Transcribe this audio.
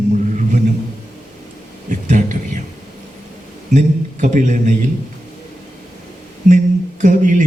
മുഴുവനും വ്യക്തമായിട്ടറിയാം. നിൻ കവിളണയിൽ നിൻ.